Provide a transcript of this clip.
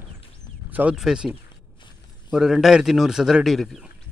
South facing ஒரு 2100 சதுரடி இருக்குது.